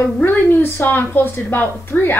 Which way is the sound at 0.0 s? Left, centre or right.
Left.